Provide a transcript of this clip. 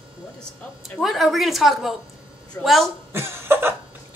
What is up? What are we going to talk about? Drugs. Well,